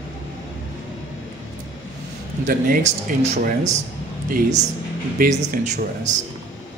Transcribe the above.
The next insurance is business insurance.